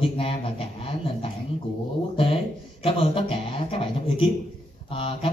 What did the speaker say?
Việt Nam và cả nền tảng của quốc tế. Cảm ơn tất cả các bạn trong ekip. Cảm